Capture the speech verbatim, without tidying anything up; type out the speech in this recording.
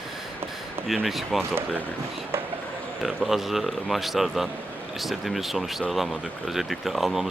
yirmi iki puan toplayabildik. Bazı maçlardan istediğimiz sonuçları alamadık. Özellikle almamız